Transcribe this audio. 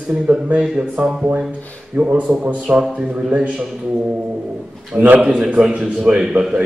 Feeling that maybe at some point you also construct in relation to... Not in a conscious way, but I